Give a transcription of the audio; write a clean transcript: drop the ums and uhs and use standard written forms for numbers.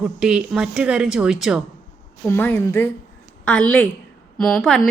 കുട്ടി മറ്റു കാര്യം ചോദിച്ചോ? ഉമ്മ എന്ത്? അല്ലേ മോൻ പറഞ്ഞു.